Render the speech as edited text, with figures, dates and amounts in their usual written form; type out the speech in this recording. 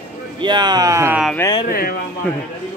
Ya, beres mama.